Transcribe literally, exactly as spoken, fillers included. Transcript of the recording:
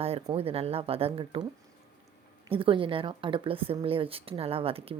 இருக்கும். இது நல்லா வதங்கட்டும். இது கொஞ்சம் நேரம் அடுப்பில் சிம்லேயே வச்சுட்டு நல்லா வதக்கி.